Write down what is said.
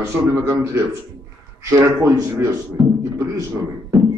Особенно Гандлевский, широко известный и признанный.